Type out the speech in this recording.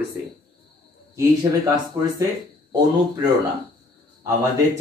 কি হিসেবে কাজ করেছে? অনুপ্রেরণা। আমাদের।